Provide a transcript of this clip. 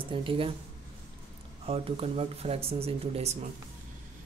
हैं, ठीक है। How to convert fractions into decimal.